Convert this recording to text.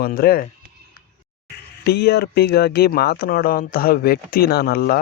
ಅಂದರೆ, TRPಗಾಗಿ ಮಾತನಾಡುವಂತಹ ವ್ಯಕ್ತಿ ನಾನಲ್ಲ.